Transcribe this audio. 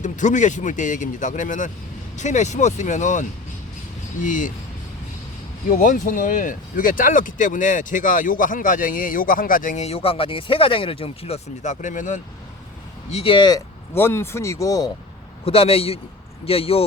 좀 드물게 심을 때 얘기입니다. 그러면은 처음에 심었으면은 이 원순을 이게 잘랐기 때문에 제가 요거 한 가정이, 요거 한 가정이, 요거 한 가정이 세 가정이를 지금 길렀습니다. 그러면은 이게 원순이고, 그 다음에 이제 요